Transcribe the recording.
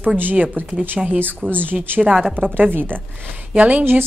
Por dia, porque ele tinha riscos de tirar a própria vida. E além disso,